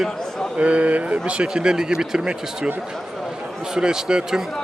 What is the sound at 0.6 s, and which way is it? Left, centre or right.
A man's voice, right.